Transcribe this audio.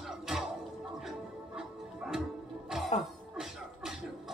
Oh.